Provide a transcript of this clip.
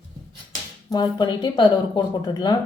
Mark பண்ணிவிட்டு இப்போ அதில் ஒரு கோடு போட்டுடலாம்.